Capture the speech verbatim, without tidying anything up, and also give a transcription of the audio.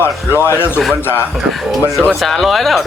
ลอยแล้วสุพรรษามัน สุภาษาร้อยแล้ว